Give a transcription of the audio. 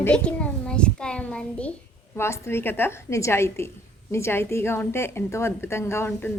అందరికీ నమస్కారం అండి. వాస్తవికత, నిజాయితీ. నిజాయితీగా ఉంటే ఎంతో అద్భుతంగా ఉంటుంది.